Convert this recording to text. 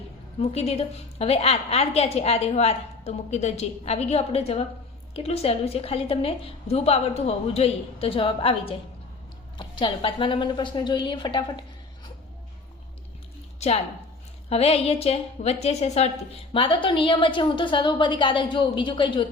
મૂકી દીધો. હવે આર, આર ક્યાં છે? આર એ આર, તો મૂકી દો જે. આવી ગયો આપણો જવાબ. કેટલું સહેલું છે, ખાલી તમને રૂપ આવડતું હોવું જોઈએ તો જવાબ આવી જાય. ચાલો, પાંચમા નંબરનો પ્રશ્ન જોઈ લઈએ ફટાફટ. ચાલો, હવે અહીંયા છે, વચ્ચે છે શરતી. મારો તો નિયમ જ છે, હું તો સર્વોપરી કારક જોઉં, બીજું કંઈ જોતી.